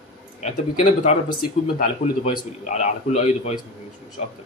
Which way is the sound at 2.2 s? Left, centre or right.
Left.